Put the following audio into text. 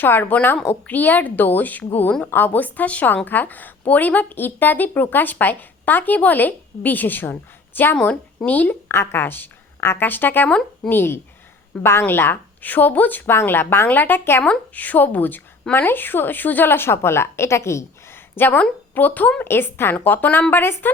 সর্বনাম ও ক্রিয়ার দোষ, গুণ, অবস্থা, সংখ্যা, পরিমাপ ইত্যাদি প্রকাশ পায় তাকে বলে বিশেষণ। যেমন নীল আকাশ, আকাশটা কেমন? নীল। বাংলা, সবুজ বাংলা, বাংলাটা কেমন? সবুজ, মানে সুজলা সফলা, এটাকেই। যেমন প্রথম স্থান, কত নাম্বার স্থান?